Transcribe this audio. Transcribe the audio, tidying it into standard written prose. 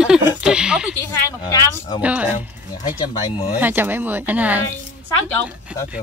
Út với chị hai 100. 100, 270. 270 anh hai. 60. 60.